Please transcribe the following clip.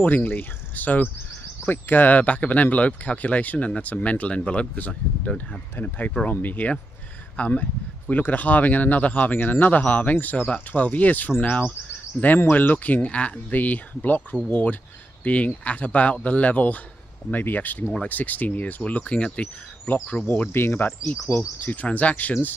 Accordingly. So quick back of an envelope calculation, and that's a mental envelope because I don't have pen and paper on me here. If we look at a halving and another halving and another halving, so about 12 years from now, then we're looking at the block reward being at about the level, or maybe actually more like 16 years, we're looking at the block reward being about equal to transactions.